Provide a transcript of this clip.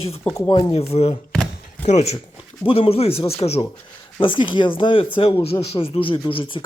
В пакуванні в. Коротше, буде можливість, розкажу. Наскільки я знаю, це вже щось дуже-дуже цікаве.